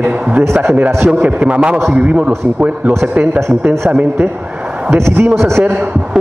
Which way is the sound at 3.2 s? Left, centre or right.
Right.